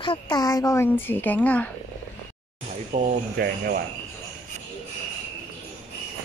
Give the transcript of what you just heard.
級大個泳池景啊！睇波咁正嘅喂。